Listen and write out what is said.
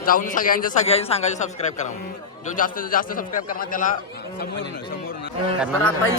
जाऊन सगळ्यांच्या सगळ्यांनी सांगायचं सबस्क्राईब करा म्हणून. जो जास्त जास्त सबस्क्राईब करणार त्याला. तर आता.